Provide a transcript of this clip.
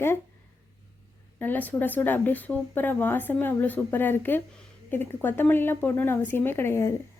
நல்லா சுட சுட அப்படியே சூப்பராக வாசமே அவ்வளோ சூப்பராக இருக்குது. இதுக்கு கொத்தமல்லிலாம் போடணும்னு அவசியமே கிடையாது.